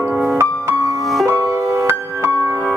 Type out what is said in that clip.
(no speech)